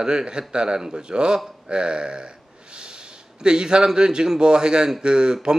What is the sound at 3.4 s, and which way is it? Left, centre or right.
Speech, right.